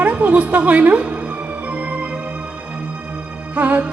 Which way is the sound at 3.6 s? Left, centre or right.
Right.